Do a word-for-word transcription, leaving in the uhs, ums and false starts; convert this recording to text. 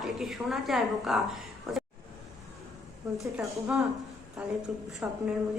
কি শোনা যায় বোকা? বলছে ঠাকুমা, তাহলে তো স্বপ্নের মধ্যে।